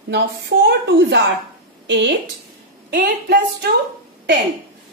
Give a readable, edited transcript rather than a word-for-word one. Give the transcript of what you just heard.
Now 4 twos are 8. 8 plus 2, 10.